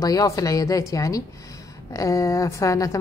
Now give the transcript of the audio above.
نضيعه في العيادات يعني. فنتمنى.